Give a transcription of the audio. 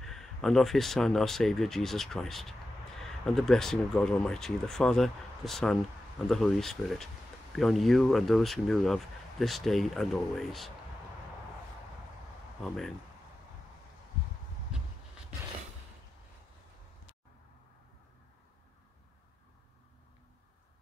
and of his Son, our Saviour, Jesus Christ. And the blessing of God Almighty, the Father, the Son, and the Holy Spirit, be on you and those whom you love this day and always. Amen.